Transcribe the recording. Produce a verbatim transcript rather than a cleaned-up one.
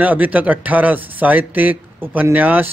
अभी तक अट्ठारह साहित्यिक उपन्यास।